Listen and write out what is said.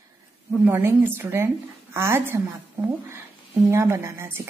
Good morning student, आज हम आपको इया बनाना सिखा।